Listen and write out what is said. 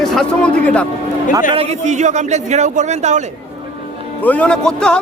স্বাস্থ্যমন্ত্রীকে ডাকুন। আপনারা কি সিজিও কমপ্লেক্স ঘেরাও করবেন তাহলে? প্রয়োজনে করতে হবে।